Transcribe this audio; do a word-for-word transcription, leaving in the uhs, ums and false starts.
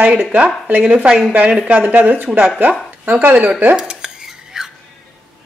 എടുക്കുക, അല്ലെങ്കിൽ ഒരു ഫ്രൈങ് പാൻ എടുക്കുക, എന്നിട്ട് അത് ചൂടാക്കുക. നമുക്കതിലോട്ട്